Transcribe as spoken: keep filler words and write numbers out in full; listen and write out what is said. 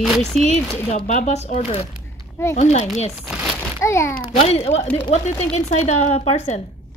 We received the Baba's order online, yes. Oh yeah. What is what, do- what do you think inside the parcel?